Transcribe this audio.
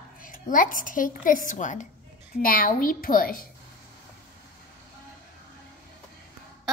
Let's take this one. Now we push.